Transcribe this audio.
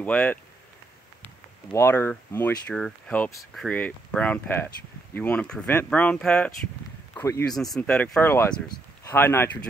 Wet, water, moisture helps create brown patch. You want to prevent brown patch? Quit using synthetic fertilizers. High nitrogen.